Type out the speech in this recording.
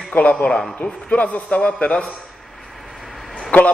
Kolaborantów, która została teraz